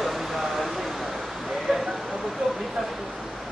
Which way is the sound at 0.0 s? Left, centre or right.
Centre.